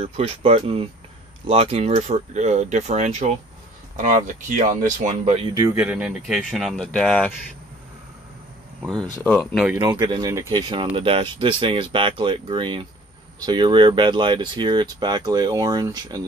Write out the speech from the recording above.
Your push button locking differential. I don't have the key on this one, but you do get an indication on the dash. Where is it? Oh, no, you don't get an indication on the dash. This thing is backlit green. So your rear bed light is here, it's backlit orange, and